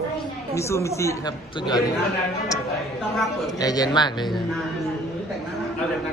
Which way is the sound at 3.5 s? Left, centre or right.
Centre.